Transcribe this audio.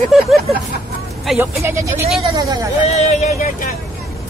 Ayo.